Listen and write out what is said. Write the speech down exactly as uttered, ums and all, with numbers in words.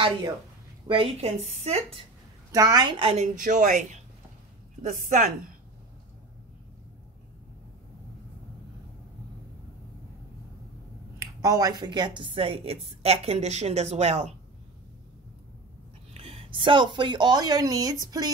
Patio where you can sit, dine, and enjoy the sun. Oh, I forget to say it's air conditioned as well. So for all your needs, please.